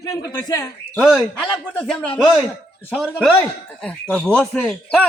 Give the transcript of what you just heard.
প্রেম করতেছে। ওই। আলাপ করতেছি আমরা। ওই। শহরে। ওই, তোর বউ আছে?